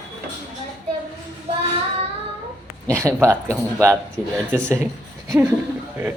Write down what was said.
ভাত খামু ভাত চিল্লাইতেছে।